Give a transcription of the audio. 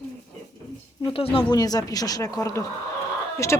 No to znowu nie zapiszesz rekordu. Jeszcze.